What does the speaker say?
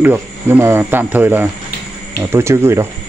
Được, nhưng mà tạm thời là tôi chưa gửi đâu.